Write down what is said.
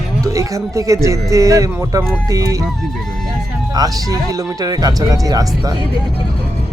তো এখান থেকে যেতে মোটামুটি 80 কিলোমিটারের কাছাকাছি রাস্তা।